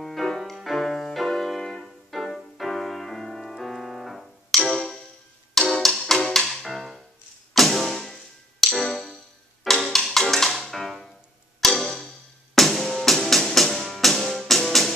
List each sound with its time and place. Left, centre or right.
0.0 s music: centre